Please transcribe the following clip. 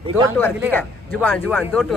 दो टुअर, ठीक है, जुबान जुबान दो।